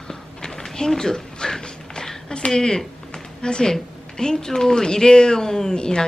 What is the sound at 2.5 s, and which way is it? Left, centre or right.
Speech, centre.